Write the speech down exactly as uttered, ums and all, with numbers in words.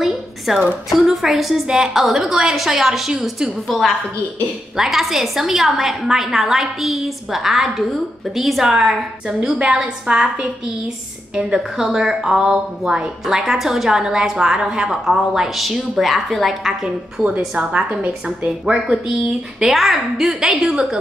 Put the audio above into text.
So two new fragrances that, oh, let me go ahead and show y'all the shoes too before I forget. Like I said, some of y'all might, might not like these, but I do. But these are some New Balance five fifties in the color all white. Like I told y'all in the last vlog, I don't have an all white shoe, but I feel like I can pull this off. I can make something work with these. They are, do they do look a